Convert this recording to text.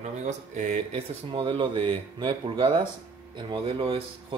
Bueno amigos, este es un modelo de 9 pulgadas. El modelo es